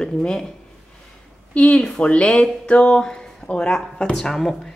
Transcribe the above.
Di me il folletto. Ora facciamo.